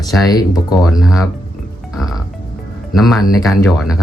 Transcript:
ใช้อุปกรณ์นะครับ น้ำมันในการหยอดนะครับ